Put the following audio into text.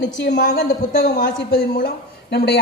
நிச்சயமாக அந்த புத்தகம் வாசிப்பதன் மூலம் நம்முடைய